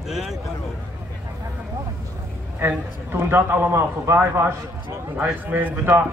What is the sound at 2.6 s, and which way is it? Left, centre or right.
A man's voice, right.